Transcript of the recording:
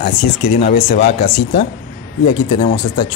Así es que de una vez se va a casita. Y aquí tenemos esta